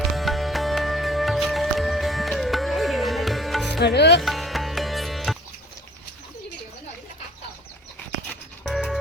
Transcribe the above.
अरे.